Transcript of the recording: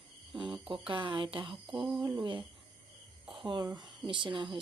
ককা আইতা সকলোৱে খৰ নিচিনা হৈছে।